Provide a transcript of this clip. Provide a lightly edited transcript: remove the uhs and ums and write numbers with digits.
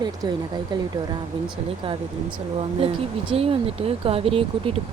எடுத்து வை, நான் கை கழுவிட்டு வரேன் அப்படின்னு சொல்லி காவேரின்னு சொல்லுவாங்க. நாளைக்கு விஜய் வந்துட்டு காவேரியை கூட்டிகிட்டு.